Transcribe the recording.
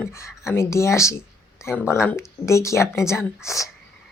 আমি দিয়ে আসি। তাই আমি বললাম দেখি আপনি যান।